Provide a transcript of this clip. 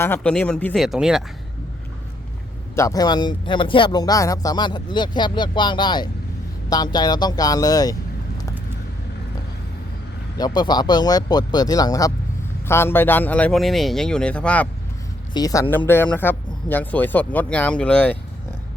ครับตัวนี้มันพิเศษตรงนี้แหละ จับให้มันแคบลงได้นะครับ สามารถเลือกแคบเลือกกว้างได้ ตามใจเราต้องการเลย เดี๋ยวเปิดฝาเปิงไว้ปลดเปิดที่หลังนะครับ คานใบดันอะไรพวกนี้นี่ยังอยู่ในสภาพสีสันเดิมๆนะครับ ยังสวยสดงดงามอยู่เลย